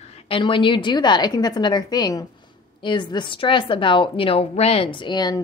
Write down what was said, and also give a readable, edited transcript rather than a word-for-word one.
And when you do that, I think that's another thing, is the stress about, you know, rent and